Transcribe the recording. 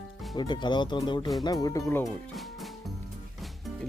வீட்டு கதவை திறந்து விட்டுன்னா வீட்டுக்குள்ளே போயிடும்.